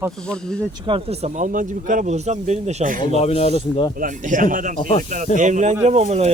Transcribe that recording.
Pasaport vize çıkartırsam, Almancı bir karı bulursam benim de şansım var. Allah abini ayarlasın da. Ulan sen adamsın, yazıklar olsun. Evleneceğim amına.